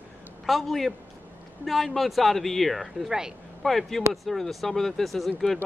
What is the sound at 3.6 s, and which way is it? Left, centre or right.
Speech, centre.